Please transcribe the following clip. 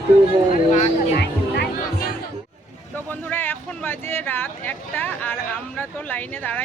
তো বন্ধুরা, এখন বাজে রাত 1টা, আর আমরা তো লাইনে দাঁড়াই।